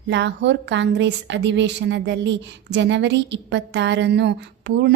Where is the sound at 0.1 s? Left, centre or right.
Right.